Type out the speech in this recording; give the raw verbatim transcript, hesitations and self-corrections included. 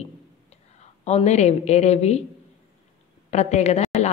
ഒന്ന് രവി രവി പ്രത്യേകത.